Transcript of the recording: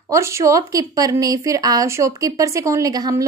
और शॉपकीपर ने फिर शॉपकीपर से कौन लेगा, हम।